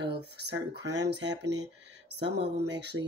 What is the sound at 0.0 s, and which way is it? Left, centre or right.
Speech, right.